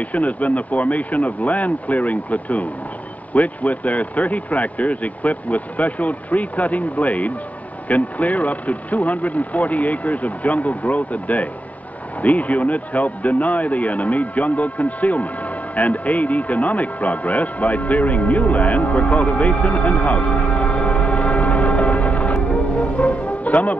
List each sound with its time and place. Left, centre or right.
0.0 s speech: left